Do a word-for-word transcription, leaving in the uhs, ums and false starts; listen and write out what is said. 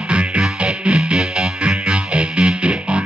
(no speech)